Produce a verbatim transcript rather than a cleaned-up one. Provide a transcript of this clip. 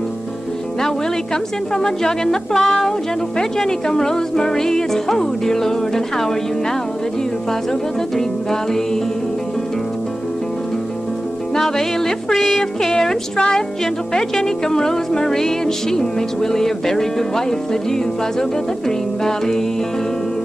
Now Willie comes in from a jog in the plow, gentle fair Jenny come Rose Marie. It's ho, dear Lord, and how are you now? The dew flies over the green valley. Now they live free of care and strife, gentle fair Jenny come Rose Marie, and she makes Willie a very good wife. The dew flies over the green valley.